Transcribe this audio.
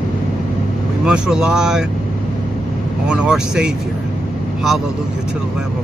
We must rely on our Savior. Hallelujah to the Lamb of